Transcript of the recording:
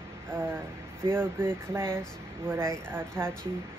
Feel good class, what I taught you.